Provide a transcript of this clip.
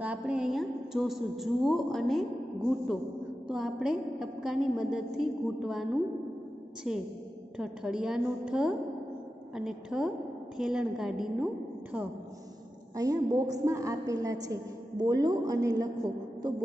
તો આપણે અહીંયા જોશું, જુઓ અને ઘૂંટો. તો આપણે ટપકાની મદદથી ઘૂંટવાનું છે. ઠ ઠળિયાનો ઠ અને ઠ ઠેલણ ગાડીનો ઠ. અહીંયા બોક્સમાં આપેલા છે, બોલો અને લખો. તો.